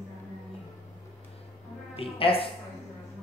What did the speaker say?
The S.